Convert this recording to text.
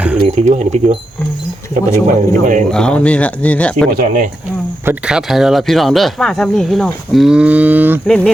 นี่ที่อยู่ เห็นที่อยู่ ก็ไปถึงว่า ถึงว่าอะไร เอา นี่แหละ นี่แหละ สี่งวดซ้อนเลย เพิ่นคัดให้แล้วล่ะพี่น้องเด้อ มาซ้ำนี่พี่น้อง เน้น